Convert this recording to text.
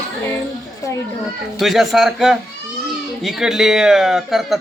And fried. तुझ्यासारखं इकडले करतात.